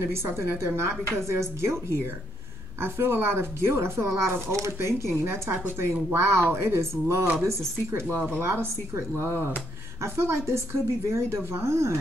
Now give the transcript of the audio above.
To be something that they're not, because there's guilt here. I feel a lot of guilt. I feel a lot of overthinking, that type of thing. Wow, it is love. This is secret love, a lot of secret love. I feel like this could be very divine.